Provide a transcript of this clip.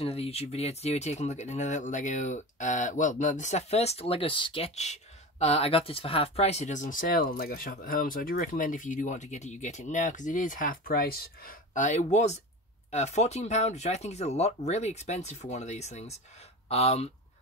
Another YouTube video. Today we're taking a look at another Lego, well, no, this is our first Lego sketch. I got this for half price. It is on sale on Lego Shop at Home, so I do recommend if you do want to get it, you get it now, because it is half price. It was £14, which I think is a lot, really expensive for one of these things.